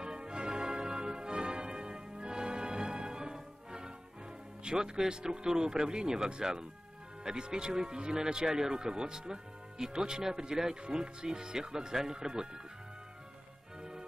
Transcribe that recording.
Четкая структура управления вокзалом обеспечивает единоначалие руководства и точно определяет функции всех вокзальных работников.